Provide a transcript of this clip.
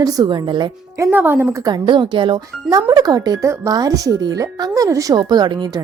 ഒരു സുഖമുണ്ടല്ലേ? എന്നാ വാ നമുക്ക് കണ്ടു നോക്കിയാലോ. നമ്മുടെ കോട്ടയത്ത് വാരിശ്ശേരിയിൽ അങ്ങനെ ഒരു ഷോപ്പ് തുടങ്ങിയിട്ടുണ്ട്.